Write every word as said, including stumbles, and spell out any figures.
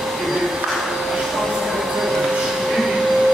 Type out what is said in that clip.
Kiedy hiszpańscy rycerze przybyli.